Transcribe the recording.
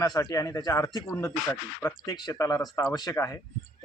आणि त्याच्या आर्थिक उन्नतीसाठी प्रत्येक शेताला रस्ता आवश्यक आहे.